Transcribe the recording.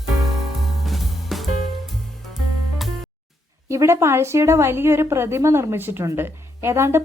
ഇവിടെ പഴശ്ശിയുടെ വലിയൊരു പ്രതിമ നിർമ്മിച്ചിട്ടുണ്ട്. ഏതാണ്ട്